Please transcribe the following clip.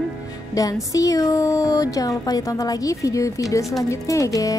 Dan see you. Jangan lupa ditonton lagi video-video selanjutnya ya, guys.